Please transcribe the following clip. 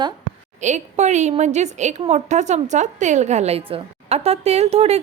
एक पळी म्हणजेच एक मोठा चमचा तेल घालायचं. आता तेल थोडे